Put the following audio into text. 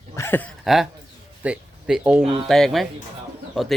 ฮะ เตะโอ่งแตกไหม พอเตะ